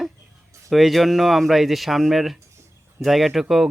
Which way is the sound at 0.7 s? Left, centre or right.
Centre.